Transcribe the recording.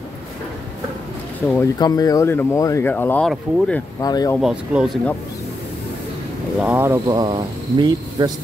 So when you come here early in the morning, you get a lot of food. Now they almost closing up. A lot of meat, vegetable.